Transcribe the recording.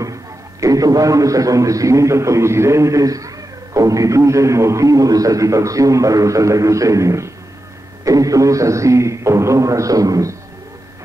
Que estos varios acontecimientos coincidentes constituyen motivo de satisfacción para los santacruceños. Esto es así por dos razones.